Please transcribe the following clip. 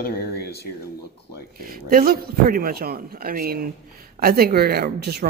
Other areas here look like they're They look pretty much on. I mean, I think we're gonna just run.